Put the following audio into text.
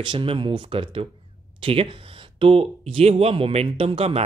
में मूव करते हो, ठीक है। तो ये हुआ मोमेंटम का।